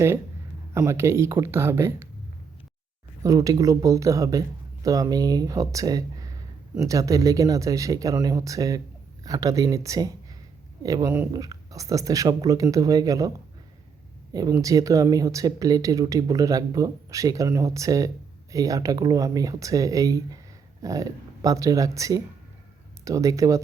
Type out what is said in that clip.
আমাকে করতে হবে, রুটিগুলো বলতে হবে। তো আমি হচ্ছে যাতে লেগে না যায় সেই কারণে হচ্ছে আটা দিয়ে নিচ্ছি এবং আস্তে আস্তে সবগুলো কিন্তু হয়ে গেল। এবং যেহেতু আমি হচ্ছে প্লেটে রুটি বলে রাখবো সেই কারণে হচ্ছে এই আটাগুলো আমি হচ্ছে এই পাত্রে রাখছি। তো দেখতে পাচ্ছি।